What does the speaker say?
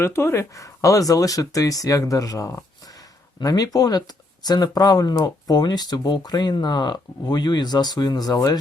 Території, але залишитись як держава. На мій погляд, це неправильно повністю, бо Україна воює за свою незалежність.